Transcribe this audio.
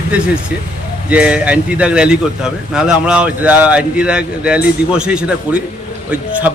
নির্দেশ এসেছে যে anti drug rally করতে হবে, নাহলে আমরা anti drug rally দিবসেই সেটা করি। ওই।